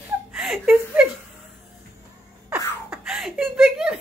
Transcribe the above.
It's picking. It's picking.